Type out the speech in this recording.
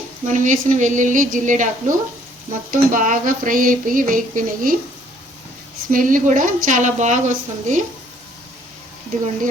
మనం వేసిన వెల్లుల్లి జిల్లేడాకులు మొత్తం బాగా ఫ్రై అయిపోయి వేగిపోయినాయి. స్మెల్ కూడా చాలా బాగా వస్తుంది. ఇదిగోండి.